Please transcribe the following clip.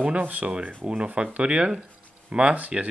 1 sobre 1 factorial más y así.